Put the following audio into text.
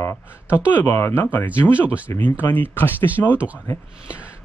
例えばなんかね、事務所として民間に貸してしまうとかね。